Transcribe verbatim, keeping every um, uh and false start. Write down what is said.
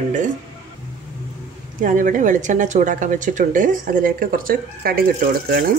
ഉണ്ട്. ഞാനിവിടെ വെളിച്ചെണ്ണ ചൂടാക്കാൻ വെച്ചിട്ടുണ്ട്. അതിലേക്ക് കുറച്ച് കടുക് ഇട്ട് കൊടുക്കുകയാണ്.